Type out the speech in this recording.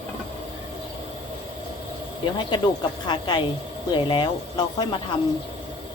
เดี๋ยวให้กระดูกกับขาไก่เปื่อยแล้ว เราค่อยมาทำ